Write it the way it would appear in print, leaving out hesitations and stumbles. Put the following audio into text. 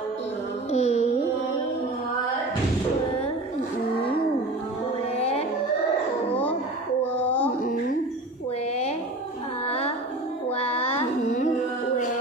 I, W, O, Wo, W, A, Wa, W.